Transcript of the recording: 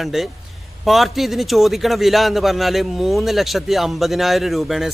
Party ഇതിന് ചോദിക്കണ വില എന്ന് പറഞ്ഞാൽ 3,50,000 രൂപയാണ്.